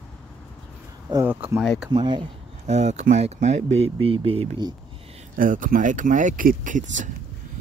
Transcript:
Khmer Khmer Khmer Khmer baby baby Khmer Khmer kid kids.